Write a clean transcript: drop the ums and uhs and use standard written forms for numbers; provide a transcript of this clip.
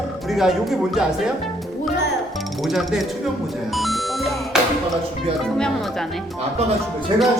우리가 요게 뭔지 아세요? 몰라요. 모자인데 투명 모자야. 아빠가 준비한 투명 모자네. 아빠가 준비. 제가.